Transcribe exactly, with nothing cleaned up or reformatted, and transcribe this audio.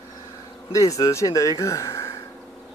历史性的一刻。